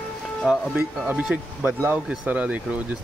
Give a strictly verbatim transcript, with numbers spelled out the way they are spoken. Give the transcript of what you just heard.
अभी अभिषेक, बदलाव किस तरह देख रहे हो जिस?